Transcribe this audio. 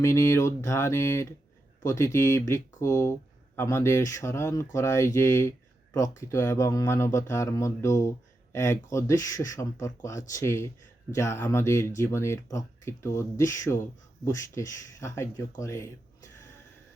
লুম্বিনীর উদ্যানের প্রতিটি বৃক্ষ আমাদের স্মরণ করায় যে প্রকৃতি এবং মানবতার মধ্যে এক অদৃশ্য সম্পর্ক আছে, যা আমাদের জীবনের প্রকৃত উদ্দেশ্য বুঝতে সাহায্য করে।